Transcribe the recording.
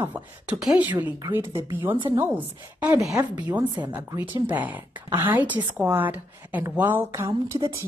To casually greet the Beyonce Knowles and have Beyonce greet him back. Hi T Squad, and welcome to the T.